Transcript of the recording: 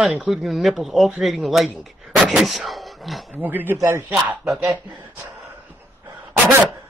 Including the nipples alternating lighting. Okay, so we're gonna give that a shot, okay?